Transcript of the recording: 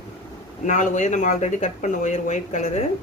4 wire நம்ம already cut பண்ண wire white colour.